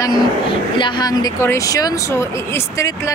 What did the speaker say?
Ang ilahang decoration, so i-street lang.